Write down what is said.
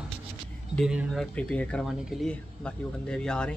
Dinner prepare करवाने के लिए। बाकी वो बंदे अभी आ रहे हैं।